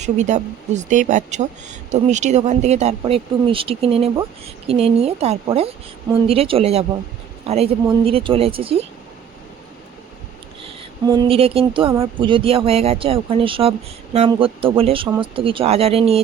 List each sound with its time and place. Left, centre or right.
0.0 s speech: right
10.6 s speech: centre